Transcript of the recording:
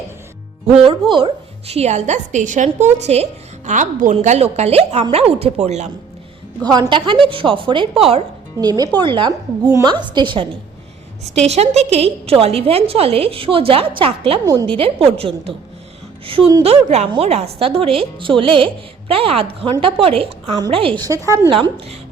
ভোর ভোর শিয়ালদা স্টেশন পৌঁছে আপ বনগাঁ লোকালে আমরা উঠে পড়লাম। ঘণ্টাখানেক সফরের পর নেমে পড়লাম গুমা স্টেশনে। স্টেশন থেকেই ট্রলি ভ্যান চলে সোজা চাকলা মন্দিরের পর্যন্ত। সুন্দর গ্রাম্য রাস্তা ধরে চলে প্রায় আধ ঘন্টা পরে আমরা এসে থামলাম।